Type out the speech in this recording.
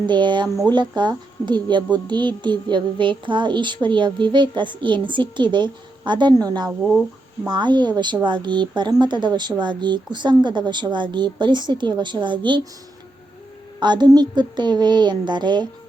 ತಂದೆಯ ಮೂಲಕ ದಿವ್ಯ ಬುದ್ಧಿ, ದಿವ್ಯ ವಿವೇಕ, ಈಶ್ವರೀಯ ವಿವೇಕ ಏನು ಸಿಕ್ಕಿದೆ ಅದನ್ನು ನಾವು ಮಾಯೆಯ ವಶವಾಗಿ, ಪರಮತದ ವಶವಾಗಿ, ಕುಸಂಗದ ವಶವಾಗಿ, ಪರಿಸ್ಥಿತಿಯ ವಶವಾಗಿ ಅದುಮಿಕ್ಕುತ್ತೇವೆ ಎಂದರೆ.